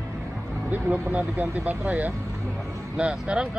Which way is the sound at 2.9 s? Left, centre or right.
Centre.